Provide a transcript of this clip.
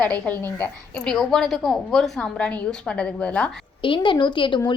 தடைகள் நீங்கள் இப்படி ஒவ்வொன்றுத்துக்கும் ஒவ்வொரு சாம்பிராணி யூஸ் பண்ணுறதுக்கு பதிலாக இந்த 108 மூலிகை.